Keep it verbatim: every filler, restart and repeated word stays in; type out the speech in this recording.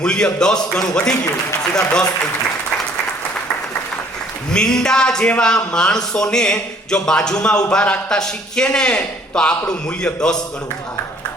મૂલ્ય દસ ગણું વધી ગયું, સીધા દસ થઈ ગયું. મીંડા જેવા માણસોને જો બાજુમાં ઊભા રાખતા શીખીએ ને, તો આપણું મૂલ્ય દસ ગણું થાય.